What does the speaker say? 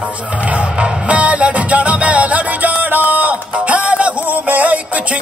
मैं लड़ जाना, मैं लड़ जाना है लहू में एक।